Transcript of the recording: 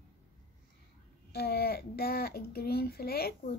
ده ال green flag.